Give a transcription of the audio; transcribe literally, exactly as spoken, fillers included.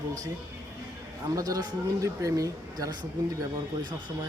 বলছি। আমরা যারা সুগন্ধি প্রেমী, যারা সুগন্ধি ব্যবহার করি সবসময়।